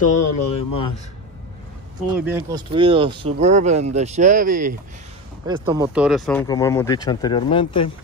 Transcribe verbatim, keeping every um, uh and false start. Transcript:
Todo lo demás. Muy bien construido, Suburban de Chevy. Estos motores son, como hemos dicho anteriormente,